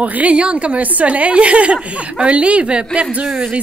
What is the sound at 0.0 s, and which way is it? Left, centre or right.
A woman's voice, right.